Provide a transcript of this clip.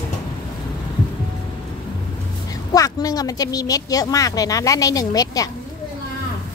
กวักหนึ่งอะมันจะมีเม็ดเยอะมากเลยนะ และในหนึ่งเม็ดเนี่ย